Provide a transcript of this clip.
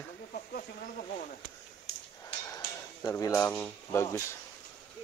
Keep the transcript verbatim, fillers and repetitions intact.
Terbilang bagus.